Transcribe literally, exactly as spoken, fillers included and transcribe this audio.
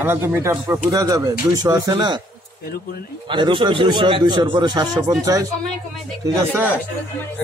তো মিটার পুরা যাবে। দুইশো আছে না, এর উপরে দুইশো, দুইশোর পরে সাতশো পঞ্চাশ, ঠিক আছে।